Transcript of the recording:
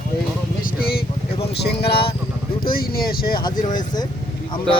এই মিষ্টি এবং সিঙ্গারা দুটোই নিয়ে এসে হাজির হয়েছে। আমরা।